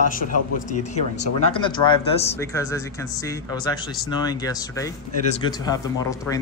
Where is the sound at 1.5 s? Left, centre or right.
Centre.